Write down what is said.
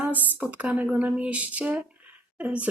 Spotkanego na mieście.